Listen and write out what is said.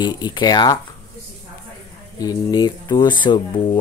IKEA. Ini tuh sebuah.